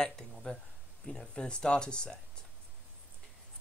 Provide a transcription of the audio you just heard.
Or the, you know, the starter set.